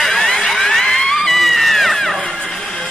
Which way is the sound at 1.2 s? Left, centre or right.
Centre.